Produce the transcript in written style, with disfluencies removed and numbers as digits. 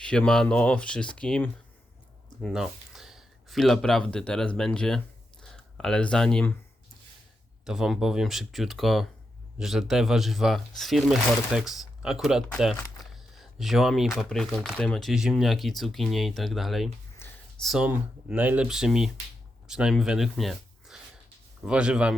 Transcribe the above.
Siemano wszystkim. No, chwila prawdy teraz będzie, ale zanim to wam powiem szybciutko, że te warzywa z firmy Hortex, akurat te z ziołami i papryką, tutaj macie ziemniaki, cukinie i tak dalej, są najlepszymi, przynajmniej według mnie, warzywami.